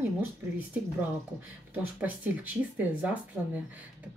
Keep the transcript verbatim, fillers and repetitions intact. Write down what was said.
Может привести к браку, потому что постель чистая, застланная.